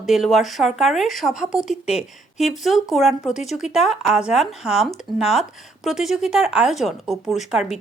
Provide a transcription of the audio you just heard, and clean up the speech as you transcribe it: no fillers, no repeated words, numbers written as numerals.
দেলোয়ার সরকারের সভাপতিত্বে হিফজুল কোরআন প্রতিযোগিতা, আজান, হামদ, নাত প্রতিযোগিতার আয়োজন ও পুরস্কার।